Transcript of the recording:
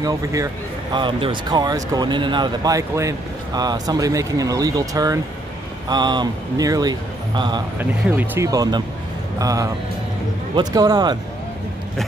Over here, there was cars going in and out of the bike lane. Somebody making an illegal turn. I nearly T-boned them. What's going on?